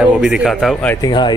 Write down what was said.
वो भी दिखाता हूँ। I think हाँ।